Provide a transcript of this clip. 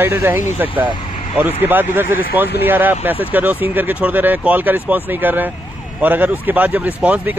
Rider रह ही नहीं सकता है। और उसके बाद उधर से रिस्पॉन्स भी नहीं आ रहा है, आप मैसेज कर रहे हो, सीन करके छोड़ दे रहे हैं, कॉल का रिस्पॉन्स नहीं कर रहे हैं। और अगर उसके बाद जब रिस्पॉन्स भी